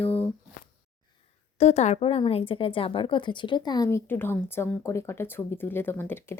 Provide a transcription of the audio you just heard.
তো তারপর আমার এক জায়গায় যাবার কথা ছিল, তা আমি একটু ঢংচং করে কটা ছবি তুলে তোমাদেরকে।